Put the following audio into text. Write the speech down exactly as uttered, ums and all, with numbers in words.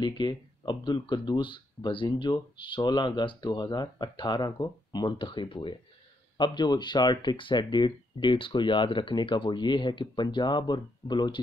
के अब्दुल कुद्दूस बजिंजो सोलह अगस्त दो हज़ार अठारह को मुंतखब हुए। अब जो शार्ट ट्रिक्स है डेट डेट्स को याद रखने का, वो ये है कि पंजाब और बलोचिस्तान।